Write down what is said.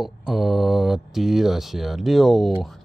低了些，6。